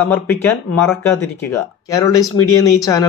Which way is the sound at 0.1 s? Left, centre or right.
Centre.